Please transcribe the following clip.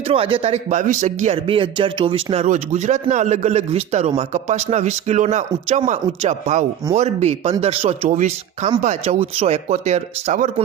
મિત્રો, આજે તારીખ 22/11/2024ના રોજ ગુજરાતના અલગ અલગ વિસ્તારોમાં કપાસના 20 કિલોના ઊંચામાં ઊંચા ભાવ: મોરબી 1524, ખાંભા 1471, સાવરકુંડલા.